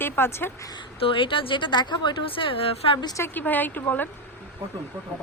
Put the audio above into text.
পাচ্ছেন। তো এটা যেটা দেখাবো এটা হচ্ছে ফ্যাব্রিক্সটা কি ভাইয়া একটু বলেন? কটন।